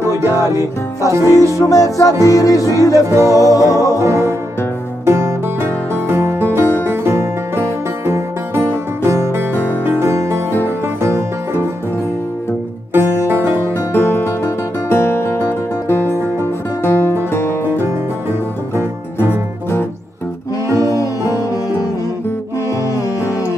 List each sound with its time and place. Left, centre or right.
1.1 s music: right
1.7 s music: left
3.1 s music: right
3.3 s music: left
3.6 s music: right
12.9 s music: right
13.9 s music: left
20.6 s music: right
20.9 s music: left